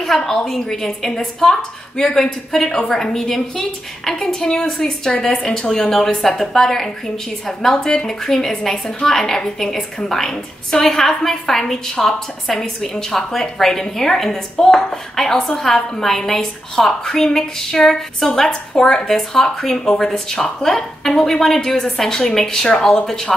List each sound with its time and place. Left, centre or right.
0.3 s a woman's voice: centre